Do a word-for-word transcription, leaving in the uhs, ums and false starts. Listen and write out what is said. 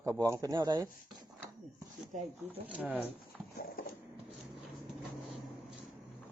กระบองเป็นแนวใด ใกล้ที่ อ่า